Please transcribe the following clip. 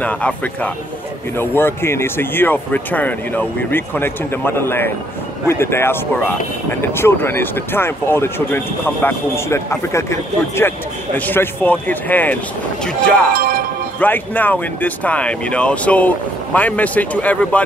Africa, you know, working. It's a year of return. You know, we're reconnecting the motherland with the diaspora and the children. It's the time for all the children to come back home so that Africa can project and stretch forth its hands to Jah right now in this time, you know. So my message to everybody.